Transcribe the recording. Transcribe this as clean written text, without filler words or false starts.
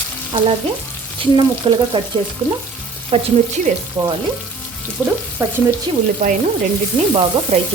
అలాగే చిన్న ముక్కలుగా కట్ చేసుకున్న పచ్చిమిర్చి వేసుకోవాలి. ఇప్పుడు పచ్చిమిర్చి ఉల్లిపాయను రెండింటిని బాగా ఫ్రై.